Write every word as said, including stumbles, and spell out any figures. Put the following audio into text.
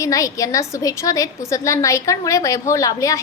नाईक यांना शुभेच्छा देत पुसदला नाईकांमुळे वैभव लाभले आहे.